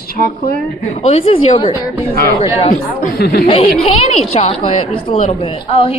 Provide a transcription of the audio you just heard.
Chocolate? Oh, this is yogurt. This is yogurt drops. But he can eat chocolate, just a little bit. Oh, he